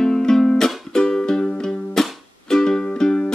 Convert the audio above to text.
(no speech)